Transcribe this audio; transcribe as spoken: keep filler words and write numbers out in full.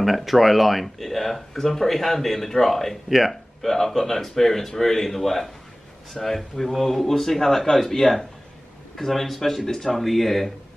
On that dry line. Yeah, because I'm pretty handy in the dry. Yeah. But I've got no experience really in the wet. So we will we'll see how that goes. But yeah, because I mean, especially this time of the year,